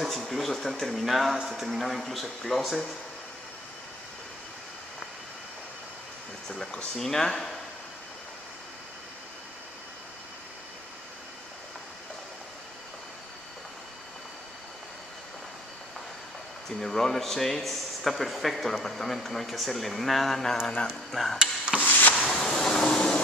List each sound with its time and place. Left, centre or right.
0.0 s speech: centre
6.5 s speech: centre
16.8 s speech: centre
21.7 s drawer open or close: left
22.3 s a sound: centre